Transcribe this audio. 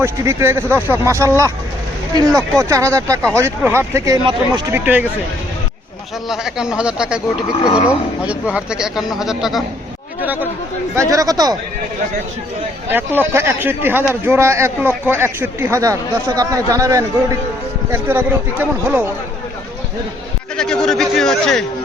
মহিষটি বিক্রি হয়ে গেছে দর্শক, মাশাল্লাহ 3,04,000 টাকা। হযরতপুর হাট থেকে মাত্র মহিষটি বিক্রি হয়ে গেছে। মাশাল্লাহ 51,000 টাকায় গরুটি বিক্রি হলো হযরতপুর হাট থেকে 51,000 টাকা। জোড়া ভাই, জোড়া কত? 1,61,000 জোড়া, 1,61,000। দর্শক আপনারা জানাবেন গরুটি এক জোড়া গরুটি কেমন হলো। যাকে গরু বিক্রি হচ্ছে।